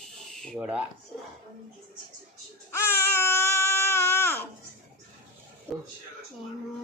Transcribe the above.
గొడవ.